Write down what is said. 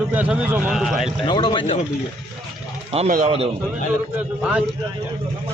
રૂપિયા 2600 મોન્ટુભાઈ. નવડો. હા, મેં જવા દેવાનું. 2600 રૂપિયા.